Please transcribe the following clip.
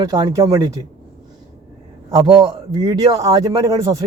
കാണിക്കാൻ വേണ്ടിയിട്ട്. അപ്പോൾ വീഡിയോ ആദ്യമായിട്ട് കണ്ട് സബ്സ്ക്രൈബ്.